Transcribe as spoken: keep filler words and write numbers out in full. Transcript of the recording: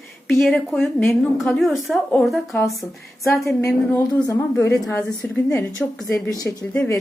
Bir yere koyun, memnun kalıyorsa orada kalsın. Zaten memnun olduğu zaman böyle taze sürgünlerini çok güzel bir şekilde verir.